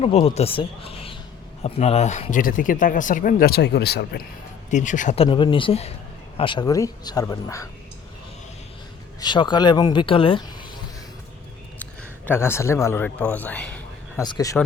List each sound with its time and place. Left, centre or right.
0.0 s speech: left
4.7 s speech: left; by 7.7 s centre
9.2 s speech: centre
11.8 s a man's voice: centre